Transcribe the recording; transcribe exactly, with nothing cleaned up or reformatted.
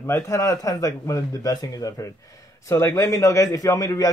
My ten out of ten is like one of the best singers I've heard. So like, let me know guys if you want me to react.